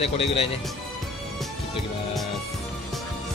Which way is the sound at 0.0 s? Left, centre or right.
Centre.